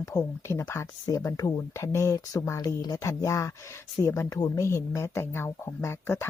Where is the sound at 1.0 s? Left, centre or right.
Left.